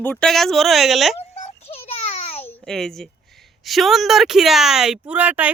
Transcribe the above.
ভুট্টা গাছ বড় হয়ে গেলে এই যে সুন্দর খিরাই পুরাটাই।